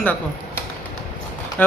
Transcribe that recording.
दाखव.